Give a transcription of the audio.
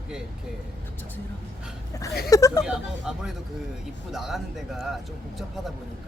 이렇게 갑작스러워. 저기 아무래도 그 입구 나가는 데가 좀 복잡하다 보니까.